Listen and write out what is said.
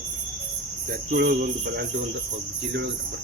ಜಾರಕಿಹೊಳಿ ಒಂದು ಬಲಾಢ್ಯ ಒಂದು ಜಿಲ್ಲೆಯೊಳಗೆ.